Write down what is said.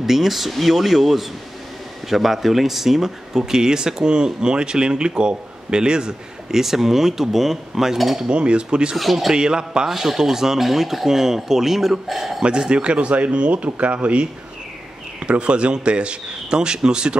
Denso e oleoso. Já bateu lá em cima, porque esse é com monoetileno glicol, beleza? Esse é muito bom, mas muito bom mesmo. Por isso que eu comprei ele à parte, eu estou usando muito com polímero, mas esse daí eu quero usar ele num outro carro aí para eu fazer um teste. Então, no Citroën.